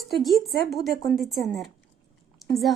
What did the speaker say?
Тоді це буде кондиціонер.